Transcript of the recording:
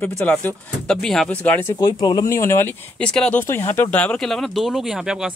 पे भी चलाते हो तब भी यहाँ पे इस गाड़ी से कोई प्रॉब्लम नहीं होने वाली। इसके अलावा दोस्तों यहाँ पे ड्राइवर के अलावा ना दो लोग यहाँ पे आप।